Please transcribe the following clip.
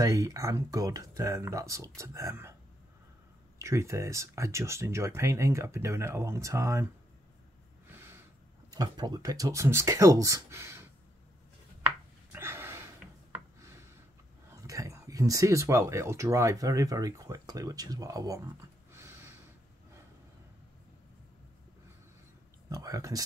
Say I'm good, then that's up to them. Truth is, I just enjoy painting. I've been doing it a long time. I've probably picked up some skills. Okay, you can see as well, it'll dry very, very quickly, which is what I want. That way I can